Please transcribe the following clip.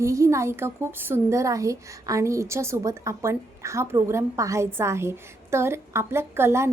ही नायिका खूप सुंदर आहे आणि हिच्यासोबत आपण हा प्रोग्राम पाहायचा आहे. तर आपल्या कला.